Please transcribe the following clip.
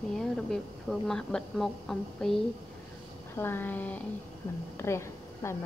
នេះរបៀបធ្វើម៉ាស់បិទមុខអំពីផ្លែម្រះ។ ផ្លែ។